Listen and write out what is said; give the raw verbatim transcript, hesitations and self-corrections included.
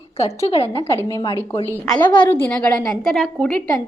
ಖರ್ಚುಗಳನ್ನು ಕಡಿಮೆ ಮಾಡಿಕೊಳ್ಳಿ. ಹಲವಾರು ದಿನಗಳ ನಂತರ ಕೂಡಿಟ್ಟಂತ.